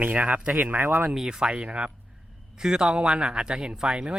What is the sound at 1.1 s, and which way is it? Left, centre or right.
Speech, centre.